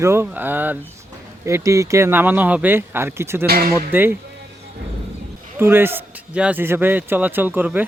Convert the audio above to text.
আর এটিকে নামানো হবে আর কিছুদিনের মধ্যেই টুরিস্ট জাহাজ হিসেবে চলাচল করবে।